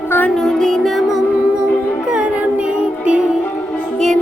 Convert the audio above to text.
அனுதினமும் உம் கரம் நீட்டி.